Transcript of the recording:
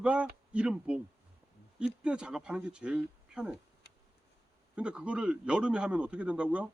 이른 봄. 이때 작업하는 게 제일 편해. 근데 그거를 여름에 하면 어떻게 된다고요?